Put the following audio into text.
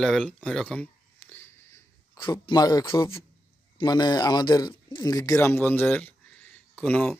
Available ওই রকম। খুব খুব মানে আমাদের গ্রামগঞ্জের কোনো।